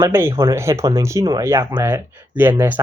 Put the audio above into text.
มันเป็นอีกเหตุผลหนึ่งที่หนูอยากมาเรียนในส